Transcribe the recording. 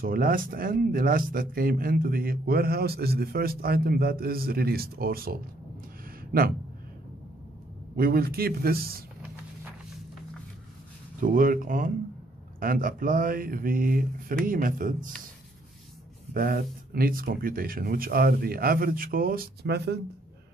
So last in, the last that came into the warehouse is the first item that is released or sold. Now, we will keep this to work on and apply the three methods that needs computation, which are the average cost method,